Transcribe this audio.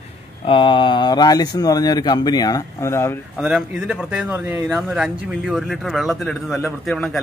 റാലിസ് എന്ന് പറഞ്ഞ ഒരു കമ്പനിയാണ്. അന്നേരം ഇതിന്റെ പ്രത്യേകത എന്ന് പറഞ്ഞു കഴിഞ്ഞാൽ ഇതിനകത്ത് ഒരു 5 മില്ലി 1 ലിറ്റർ വെള്ളത്തിലെടുത്ത് നല്ല വൃത്തിയവണ്ണം.